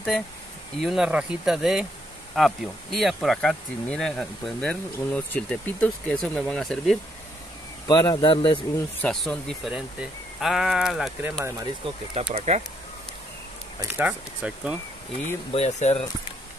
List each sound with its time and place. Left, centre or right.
0.7 s speech: centre
7.9 s speech: centre
9.0 s speech: centre
11.8 s speech: right
13.7 s speech: centre
15.5 s speech: left